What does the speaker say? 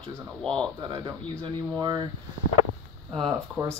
Which isn't a wallet that I don't use anymore. Of course,